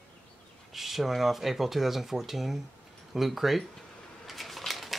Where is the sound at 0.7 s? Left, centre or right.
Centre.